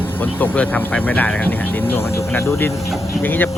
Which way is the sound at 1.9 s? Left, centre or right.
Left.